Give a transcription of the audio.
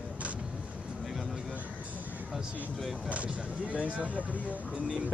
मेघालय का खासी ट्राइब का है। जय सर। ये नीम।